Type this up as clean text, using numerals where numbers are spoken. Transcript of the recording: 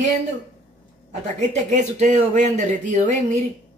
Viendo hasta que este queso ustedes lo vean derretido. Ven, miren.